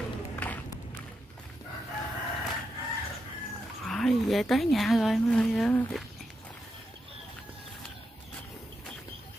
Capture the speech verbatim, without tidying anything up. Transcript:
Rồi về tới nhà rồi mọi người ơi.